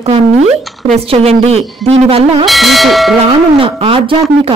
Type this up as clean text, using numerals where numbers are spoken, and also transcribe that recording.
ఐకాన్ని ప్రెస్ చేయండి. దీనివల్ల మీకు రానున్న ఆధ్యాత్మిక